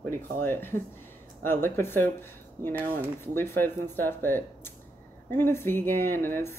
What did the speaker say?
What do you call it? Liquid soap, you know, and loofahs and stuff. But I mean, it's vegan and it's